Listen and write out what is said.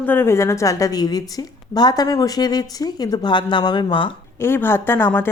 ধরে ভেজানো চালটা দিয়ে দিচ্ছি। ভাত আমি বসিয়ে দিচ্ছি, কিন্তু ভাত নামাবে মা। এই ভাতটা নামাতে।